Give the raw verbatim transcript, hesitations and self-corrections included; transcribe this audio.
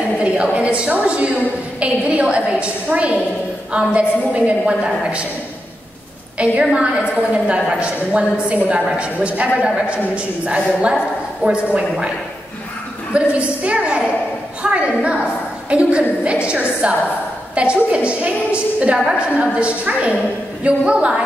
Video, and it shows you a video of a train um, that's moving in one direction. In your mind, it's going in direction, in one single direction, whichever direction you choose, either left or it's going right. But if you stare at it hard enough and you convince yourself that you can change the direction of this train, you'll realize